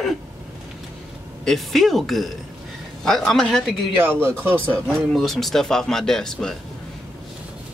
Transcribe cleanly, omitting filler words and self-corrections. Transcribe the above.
It feel good. I'm gonna have to give y'all a little close up. Let me move some stuff off my desk, but.